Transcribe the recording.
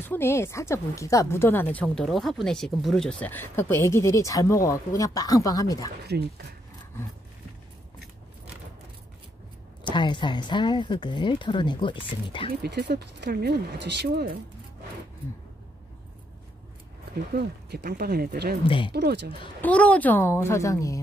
손에 살짝 물기가 묻어나는 정도로 화분에 지금 물을 줬어요. 그래갖고 애기들이 잘 먹어갖고 그냥 빵빵합니다. 그러니까. 살살살 흙을 털어내고 있습니다. 이게 밑에서부터 털면 아주 쉬워요. 그리고 이렇게 빵빵한 애들은 네. 부러져. 부러져, 사장님.